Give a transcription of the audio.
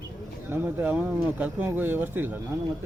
ನಮ್ಮ ಮತ್ತೆ ಅವನನ್ನು ಕರ್ಕೊಂಡು ಹೋಗುವ ವ್ಯವಸ್ಥೆ ಇಲ್ಲ. ನಾನು ಮತ್ತೆ.